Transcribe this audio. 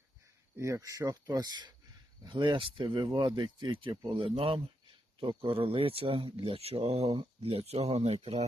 І якщо хтось глисти виводить тільки полином, то королиця для цього найкраще.